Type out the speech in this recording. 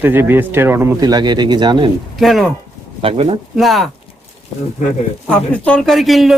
যে বিএসটি এর অনুমতি লাগে, এটা কি জানেন? কেন? লাগবে না? না, আপনি তরকারি কিনলে।